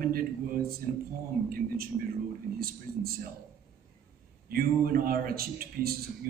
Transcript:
Recommended words in a poem Gendun Choenphel wrote in his prison cell. You and I are chipped pieces of